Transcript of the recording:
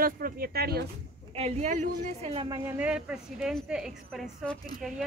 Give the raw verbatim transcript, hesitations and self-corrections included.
Los propietarios. El día lunes en la mañanera el presidente expresó que quería